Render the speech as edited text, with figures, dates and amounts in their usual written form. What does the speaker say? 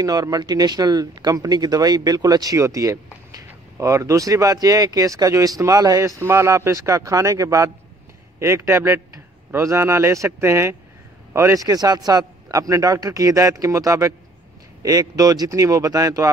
और multinational company की दवाई बिल्कुल अच्छी होती है। और दूसरी बात यह है कि इसका जो इस्तेमाल है, इस्तेमाल आप इसका खाने के बाद एक टैबलेट रोज़ाना ले सकते हैं और इसके साथ साथ अपने डॉक्टर की हिदायत के मुताबिक एक दो जितनी वो बताएं तो आप।